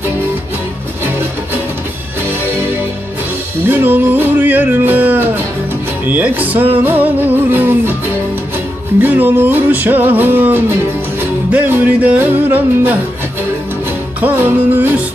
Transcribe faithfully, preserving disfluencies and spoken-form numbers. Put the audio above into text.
Gün olur yerle yeksan olurum, gün olur şahım devri devranda, kanın üstünde.